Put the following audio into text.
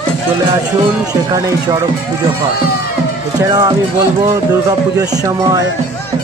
চলে আসুন, সেখানেই চড়ক পুজো হয়। এছাড়াও আমি বলবো দুর্গা পুজোর সময়।